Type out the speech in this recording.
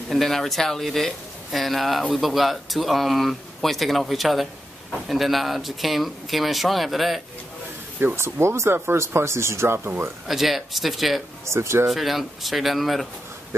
And then I retaliated, and we both got 2 points taken off each other. And then I just came in strong after that. Yeah, so what was that first punch that you dropped him with? A jab, stiff jab. Stiff jab? Straight down the middle.